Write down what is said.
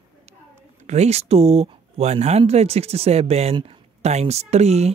Raised to 167 times 3.